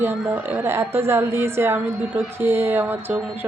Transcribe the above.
দাও। এবারে এত জাল দিয়েছে, আমি দুটো খেয়ে আমার চোখ মুখ।